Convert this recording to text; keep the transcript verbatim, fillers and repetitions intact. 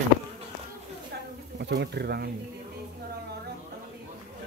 Aja ngeder tanganmu.